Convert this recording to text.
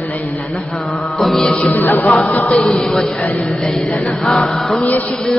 الليل نهار. قم يا شبل الغافقي واجعل الليل نهار. قم يا شبل.